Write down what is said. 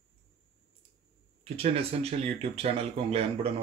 Kitchen essential YouTube சேனலுக்கு உங்களை அன்புடன்.